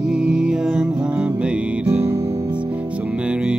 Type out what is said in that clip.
And her maidens so merry.